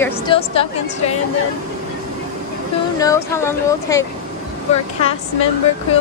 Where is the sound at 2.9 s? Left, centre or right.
Centre.